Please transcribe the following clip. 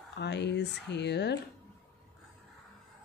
Eye is here.